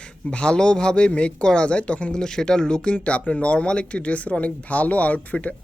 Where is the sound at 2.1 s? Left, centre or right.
Centre.